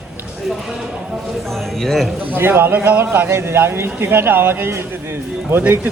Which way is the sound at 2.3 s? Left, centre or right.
Right.